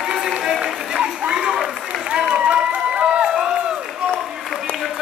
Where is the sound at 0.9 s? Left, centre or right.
Right.